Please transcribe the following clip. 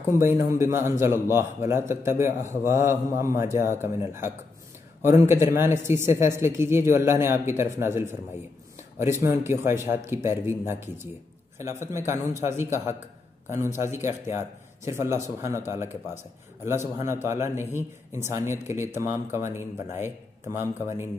बैनहुम बिमा अंज़लल्लाह वला तत्तबि अहवाअहुम अम्मा जाअका मिनल हक। और उनके दरमियान इस चीज़ से फ़ैसले कीजिए जो अल्लाह ने आपकी तरफ नाज़िल फरमाई है, और इसमें उनकी ख्वाहिशात की पैरवी ना कीजिए। खिलाफत में कानून साज़ी का हक, कानून साज़ी का इख्तियार सिर्फ अल्लाह सुब्हानहू व तआला के पास है। अल्लाह सुब्हानहू व तआला ने ही इंसानियत के लिए तमाम कवानीन बनाए, तमाम कवानीन।